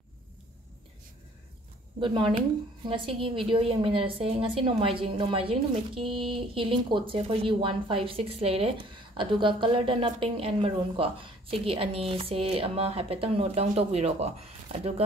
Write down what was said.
Good morning. Ngasigi video yengminarase. Ngasi Nomaijing numitki healing code se ꯑꯩꯈꯣꯏꯒꯤ 156 leire, aduga color dana pink and maroon ko. Sigi ani se ama haipetang note down tawbiroko. Aduga.